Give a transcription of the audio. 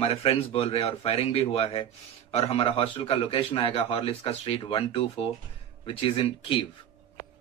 हमारे फ्रेंड्स बोल रहे हैं और फायरिंग भी हुआ है। और हमारा हॉस्टल का लोकेशन आएगा हॉर्लिस्का street 124 which is in Kyiv.